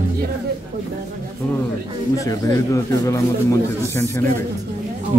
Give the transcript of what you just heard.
तर उस हेर्दाखेरि त त्यो बेलामा चाहिँ मान्छेहरू चाहिँ सानो सानै रहेछ।